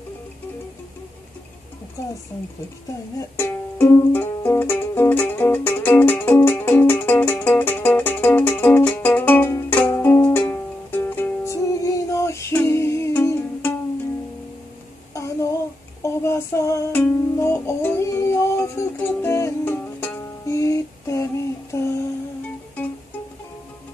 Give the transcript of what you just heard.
お母さんと行きたいね。次の日、あのおばさんのお洋服店行ってみた。